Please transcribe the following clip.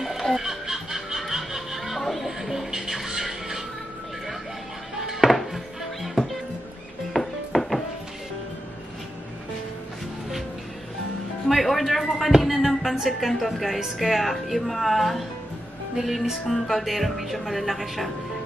May order ako kanina ng pancit canton, guys. Kaya yung mga nilinis kong kaldero, medyo malalaki siya.